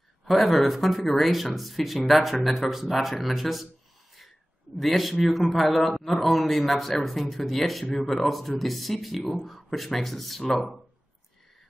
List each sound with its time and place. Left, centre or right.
0.2 s a man's voice: centre
4.7 s a man's voice: centre